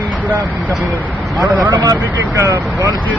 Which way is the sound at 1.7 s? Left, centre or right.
Right.